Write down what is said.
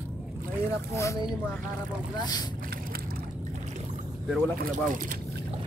Mahirap po ano yun yung mga carabao grass. Pero walang kalabaw.